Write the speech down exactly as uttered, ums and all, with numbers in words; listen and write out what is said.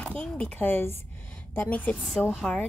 Because that makes it so hard.